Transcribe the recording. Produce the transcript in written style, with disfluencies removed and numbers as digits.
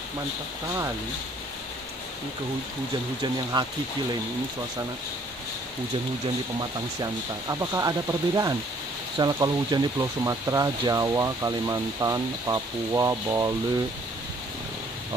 Mantap kali. Ini ke hujan-hujan yang hakiki lah ini. Ini suasana hujan-hujan di Pematang Siantar. Apakah ada perbedaan? Misalnya kalau hujan di Pulau Sumatera, Jawa, Kalimantan, Papua, Bali,